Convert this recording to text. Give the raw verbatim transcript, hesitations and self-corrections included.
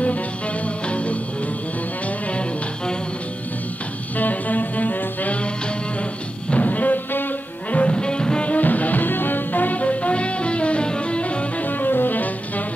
(no speech)